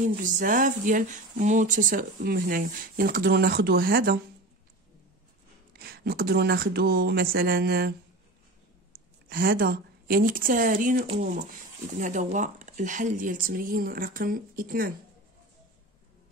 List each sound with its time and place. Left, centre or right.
0.0 s speech: right
5.8 s speech: right
9.3 s speech: right